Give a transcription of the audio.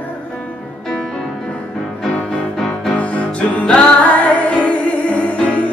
Tonight.